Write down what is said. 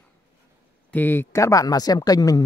Thì các bạn mà xem kênh mình.